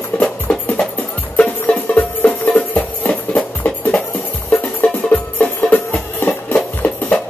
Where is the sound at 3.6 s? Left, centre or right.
Left.